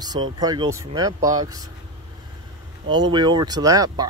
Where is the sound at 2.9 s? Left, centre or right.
Centre.